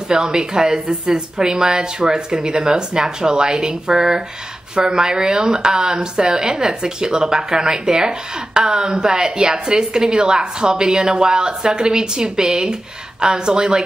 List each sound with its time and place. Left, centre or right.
0.1 s a woman's voice: right